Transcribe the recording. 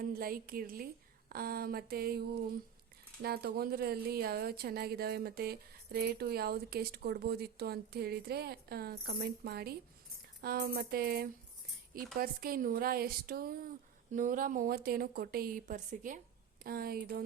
ಒಂದು ಲೈಕ್ ಇರಲಿ. ಮತ್ತು ಇವು ನಾ ತೊಗೊಂಡ್ರಲ್ಲಿ ಯಾವ್ಯಾವ ಚೆನ್ನಾಗಿದ್ದಾವೆ ಮತ್ತು ರೇಟು ಯಾವುದಕ್ಕೆ ಎಷ್ಟು ಕೊಡ್ಬೋದಿತ್ತು ಅಂತ ಹೇಳಿದರೆ ಕಮೆಂಟ್ ಮಾಡಿ. ಮತ್ತು ಈ ಪರ್ಸ್ಗೆ ನೂರ ಎಷ್ಟು, 130ಏನೋ ಕೊಟ್ಟೆ ಈ ಪರ್ಸಿಗೆ. ಇದೊಂದು.